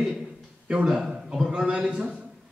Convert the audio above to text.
एउटा अपर कर्णाली छ।